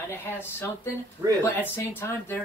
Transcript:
Of has something, Really? But at the same time, they're